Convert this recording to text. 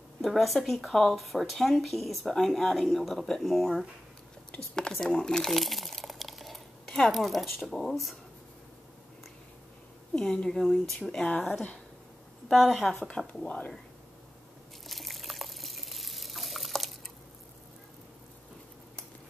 The recipe called for 10 peas, but I'm adding a little bit more just because I want my baby to have more vegetables. And you're going to add about a half a cup of water.